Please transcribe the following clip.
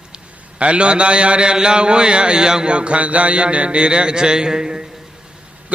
အလွန်သာယာတဲ့ လဝန်းရဲ့အရောင်ကို ခံစားရင်းနဲ့ နေတဲ့အချိန်